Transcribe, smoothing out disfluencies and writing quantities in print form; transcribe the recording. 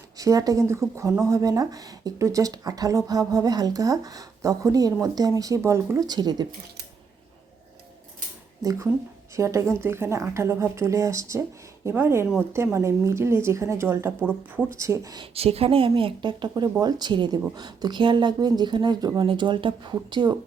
শিরাটা কিন্তু খুব ঘন হবে না, একটু জাস্ট আঠালো ভাব হবে হালকা, তখনই এর মধ্যে আমি সেই বলগুলো ছেড়ে দেব। দেখুন শিরাটা কিন্তু এখানে আঠালো ভাব চলে আসছে। এবার এর মধ্যে মানে মিডিলে যেখানে জলটা পুরো ফুটছে সেখানে আমি একটা একটা করে বল ছেড়ে দেব। তো খেয়াল রাখবেন যেখানে মানে জলটা ফুটছে।